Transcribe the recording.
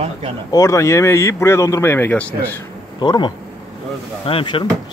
Oradan yemeği yiyip buraya dondurma yemeye gelsinler. Evet. Doğru mu? Doğrudur abi. Ha hemşerim?